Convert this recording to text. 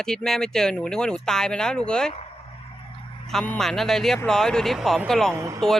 อาทิตย์แม่ไม่เจอหนูนึกว่าหนูตายไปแล้วลูกเอ้ย ทำหมันอะไรเรียบร้อยดูดิผอมกระหล่องตัว